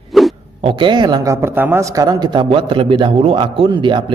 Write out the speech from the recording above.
Oke, langkah pertama sekarang kita buat terlebih dahulu akun di aplikasi.